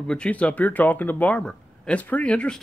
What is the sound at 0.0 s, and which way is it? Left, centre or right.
Speech, centre.